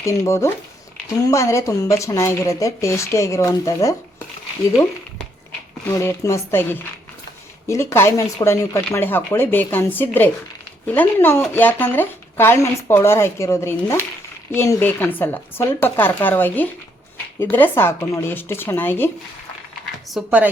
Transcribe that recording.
ತಿನ್ಬೋದು. ತುಂಬ ಅಂದರೆ ತುಂಬ ಚೆನ್ನಾಗಿರುತ್ತೆ, ಟೇಸ್ಟಿಯಾಗಿರುವಂಥದ್ದು ಇದು. ನೋಡಿ ಎಷ್ಟು ಮಸ್ತಾಗಿ. ಇಲ್ಲಿ ಕಾಯಿ ಮೆಣಸು ಕೂಡ ನೀವು ಕಟ್ ಮಾಡಿ ಹಾಕ್ಕೊಳ್ಳಿ ಬೇಕನ್ಸಿದ್ರೆ. ಇಲ್ಲಾಂದರೆ ನಾವು ಯಾಕಂದರೆ ಕಾಳು ಮೆಣಸು ಪೌಡರ್ ಹಾಕಿರೋದ್ರಿಂದ ಏನು ಬೇಕನ್ಸಲ್ಲ. ಸ್ವಲ್ಪ ಖಾರ ಖಾರವಾಗಿ ಇದ್ದರೆ ಸಾಕು. ನೋಡಿ ಎಷ್ಟು ಚೆನ್ನಾಗಿ ಸೂಪರಾಗಿ.